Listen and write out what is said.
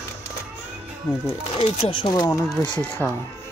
এইটা সবাই অনেক বেশি খায়।